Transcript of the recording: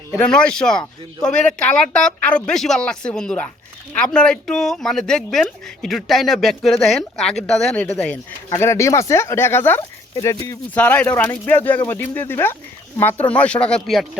এটা 900। তবে এটা কালারটা আরো বেশি ভালো লাগছে বন্ধুরা, আপনারা একটু মানে দেখবেন, একটু টাইনা ব্যাক করে দেখেন, আগেরটা দেখেন, এটা দেখেন, আগেরটা ডিম আছে, ওটা 1000, এটা ডিম ছাড়া, এটা রানিং পেয়ার, দুই এক ডিম দিয়ে দিবে, মাত্র 900 টাকা পেয়ারটা।